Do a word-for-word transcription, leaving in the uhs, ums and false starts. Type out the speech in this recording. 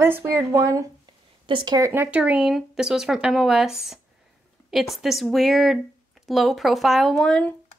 This weird one, this carrot nectarine, this was from M O S. It's this weird low profile one.